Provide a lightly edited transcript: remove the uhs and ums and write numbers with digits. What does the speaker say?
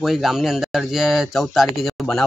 ગામની અંદર જે 14 તારીખે જે બનાવ